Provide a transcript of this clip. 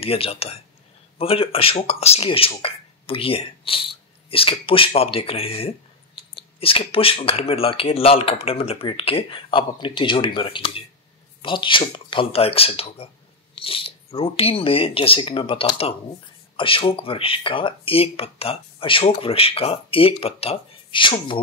दिया जाता है। मगर जो अशोक, असली अशोक है, वो ये है। इसके पुष्प आप देख रहे हैं, इसके पुष्प घर में लाके लाल कपड़े में लपेट के आप अपनी तिजोरी में रख लीजिए, बहुत शुभ फलदायक सिद्ध होगा। रूटीन में जैसे कि मैं बताता हूँ, अशोक वृक्ष का एक पत्ता, अशोक वृक्ष का एक पत्ता शुभ।